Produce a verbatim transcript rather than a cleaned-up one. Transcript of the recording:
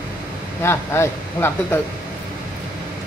Nha. Đây, cũng làm tương tự.